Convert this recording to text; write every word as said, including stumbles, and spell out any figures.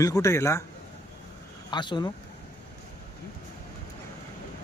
कुठे गेला हा सोनू?